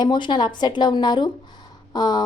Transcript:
Emotional అప్సెట్లో ఉన్నారు.